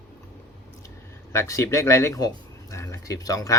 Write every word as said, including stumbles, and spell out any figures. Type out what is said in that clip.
หลักสิบเลขอะไรเลขหกหลักสิบสองครั้ง